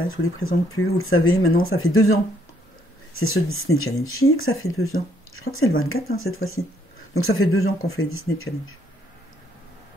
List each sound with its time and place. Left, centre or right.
0.2 s speech: left
3.2 s speech: left